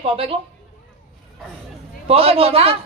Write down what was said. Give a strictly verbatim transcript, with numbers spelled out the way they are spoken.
Pobeglo? Pobeglo na?